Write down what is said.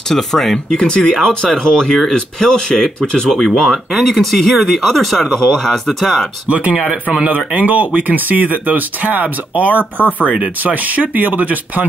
To the frame. You can see the outside hole here is pill shaped, which is what we want. And you can see here the other side of the hole has the tabs. Looking at it from another angle, we can see that those tabs are perforated. So I should be able to just punch